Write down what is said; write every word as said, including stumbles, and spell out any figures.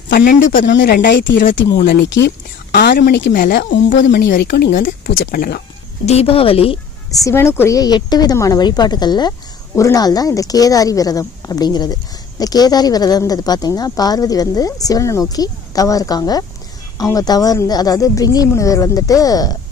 பன்னெண்டு பதினொன்று ரெண்டாயிரத்தி இருபத்தி மூணு அன்னைக்கு ஆறு மணிக்கு மேலே ஒம்பது மணி வரைக்கும் நீங்கள் வந்து பூஜை பண்ணலாம். தீபாவளி சிவனுக்குரிய எட்டு விதமான வழிபாட்டுகளில் ஒரு நாள் தான் இந்த கேதாரி விரதம் அப்படிங்கிறது. இந்த கேதாரி விரதம்ன்றது பார்த்தீங்கன்னா பார்வதி வந்து சிவனை நோக்கி தவம் இருக்காங்க. அவங்க தவம் இருந்து, அதாவது பிரிங்கி முனிவர் வந்துட்டு